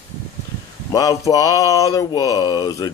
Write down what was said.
My father was a